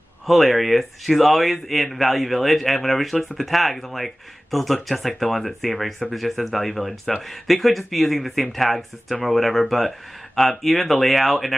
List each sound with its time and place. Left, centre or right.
0.3 s speech: centre